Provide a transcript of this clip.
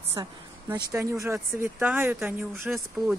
Значит, они уже отцветают, они уже с плодиками.